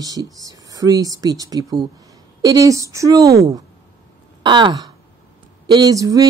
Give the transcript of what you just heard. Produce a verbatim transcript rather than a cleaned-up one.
Free speech, people. It is true. Ah, it is really.